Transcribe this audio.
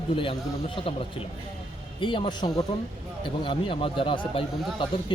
জুলাই আন্দোলনের সাথে আমরা ছিলাম। এই আমার সংগঠন এবং আমি আমার যারা আছে ভাই বন্ধু তাদেরকে।